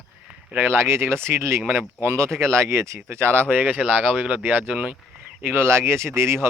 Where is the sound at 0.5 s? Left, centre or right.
Right.